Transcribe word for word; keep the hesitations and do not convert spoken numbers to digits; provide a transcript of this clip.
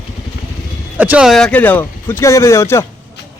আচ্ছা, একে যাবো, ফুচকা খেতে যাবো, চ।